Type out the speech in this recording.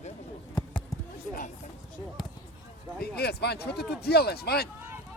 Лес, Вань, что ты тут делаешь, Вань?